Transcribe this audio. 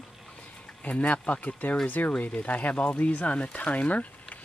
And that bucket there is aerated. I have all these on a timer.